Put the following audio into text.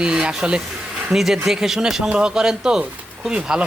আসলে নিজে দেখে শুনে সংগ্রহ করেন তো খুবই ভালো।